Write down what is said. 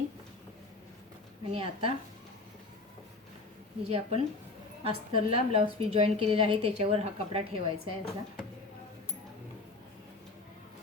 आणि आता हे जे आपण अस्तरला blouse piece join केलेला आहे त्याच्यावर हा कपडा ठेवायचा आहे असा.